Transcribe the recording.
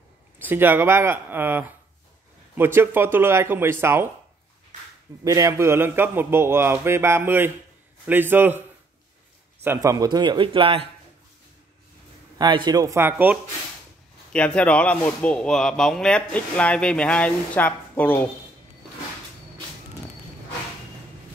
Xin chào các bác ạ. Một chiếc Fortuner 2016, bên em vừa nâng cấp một bộ V30 laser, sản phẩm của thương hiệu X-Light, hai chế độ pha cốt, kèm theo đó là một bộ bóng led X-Light V12 Ultra Pro.